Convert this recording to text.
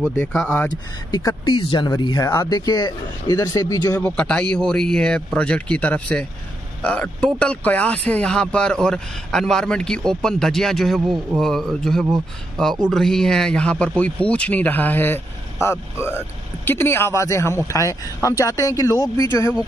वो देखा आज 31 जनवरी है। आप देखिए इधर से भी जो है वो कटाई हो रही है प्रोजेक्ट की तरफ से। टोटल कयास है यहाँ पर और एनवायरनमेंट की ओपन धज्जियाँ जो है वो उड़ रही हैं। यहाँ पर कोई पूछ नहीं रहा है। अब कितनी आवाज़ें हम उठाएं। हम चाहते हैं कि लोग भी जो है वो।